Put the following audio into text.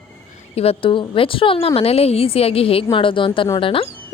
ಇವತ್ತು ವೆಜ್ ರೋಲ್ನ ಮನೇಲೇ ಈಸಿಯಾಗಿ ಹೇಗೆ ಮಾಡೋದು ಅಂತ ನೋಡೋಣ.